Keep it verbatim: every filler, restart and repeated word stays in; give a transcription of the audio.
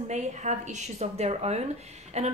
May have issues of their own, and